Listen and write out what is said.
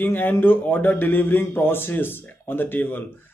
And order delivering process on the table.